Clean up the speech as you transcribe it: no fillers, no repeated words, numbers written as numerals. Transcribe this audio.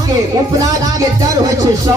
के उपराग के डर होइ छै।